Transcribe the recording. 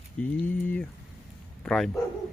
І Prime.